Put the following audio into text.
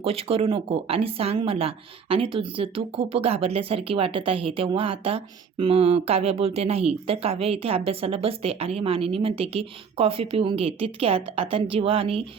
संकोच करू नको आणि सांग मला आणि तू खूप घाबरल्यासारखी वाटत आहे. तेव्हा आता काव्या बोलते नाही. तर काव्या इथे अभ्यासाला बसते आणि मानिनी म्हणते की कॉफी पिऊन घे. तितक्यात आता जीवा आणि